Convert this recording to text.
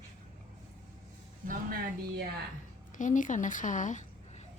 น้องนาเดีย แค่นี้ก่อนนะคะ